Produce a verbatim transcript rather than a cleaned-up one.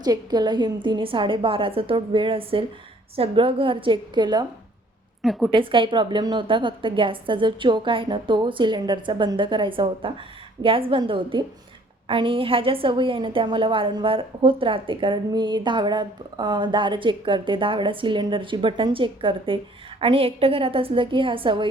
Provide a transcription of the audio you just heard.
Check केलं हिमतीने, साडेबाराचा तो वेळ असेल, सगळं घर चेक केलं, कुठेच काही प्रॉब्लेम नव्हता. फक्त गॅसचा जो चोक आहे ना तो सिलेंडरचा बंद करायचा होता, गॅस बंद होती. आणि ह्या ज्या सवयी आहे ना त्या मला वारंवार होत राहते, कारण मी दहा वेळा दारं चेक करते, दहा वेळा सिलेंडरची बटन चेक करते आणि एकटं घरात असलं की ह्या सवयी.